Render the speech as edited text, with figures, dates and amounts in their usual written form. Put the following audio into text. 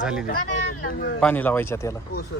झालेली पाणी लावायच्या त्याला.